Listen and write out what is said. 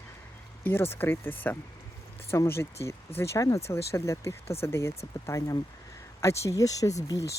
і розкритися в цьому житті. Звичайно, це лише для тих, хто задається питанням, а чи є щось більше?